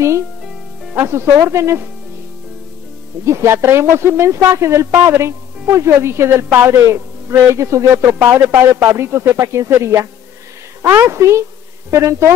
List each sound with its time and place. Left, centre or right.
0.9 s a woman's voice: right
3.3 s a woman's voice: right
6.9 s a man's voice: right
7.9 s a woman's voice: right